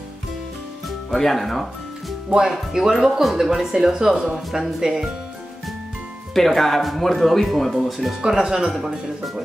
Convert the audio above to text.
Oriana, ¿no? Bueno, igual vos cuando te pones celoso sos bastante... Pero cada muerto de obispo me pongo celoso. Con razón no te pones celoso.